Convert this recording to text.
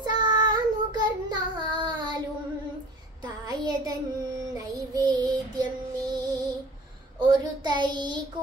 നുകർന്നാലും തായതൻ നൈവേദ്യം നീ ഒരു തൈ.